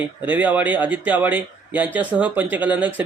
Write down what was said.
रवी आवाडे, आदित्य आवाडे यांच्यासह पंचकल्याणक.